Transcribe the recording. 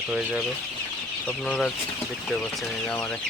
হয়ে যাবে। আপনারা দেখতে পাচ্ছেন এই যে আমার এক।